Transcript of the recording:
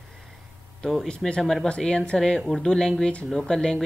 तो इसमें से हमारे पास ए आंसर है उर्दू language, local language.